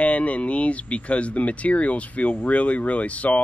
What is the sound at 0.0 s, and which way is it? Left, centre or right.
Speech, left.